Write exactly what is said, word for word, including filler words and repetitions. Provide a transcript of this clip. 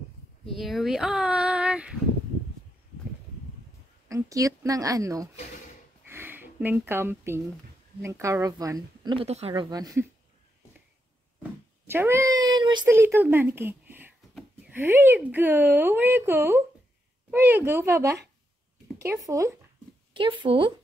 Here we are. Ang cute ng ano, ng camping, ng caravan. Ano ba to caravan? Charan! Where's the little mannequin? Here you go. Where you go? Where you go, Baba? Careful. Careful.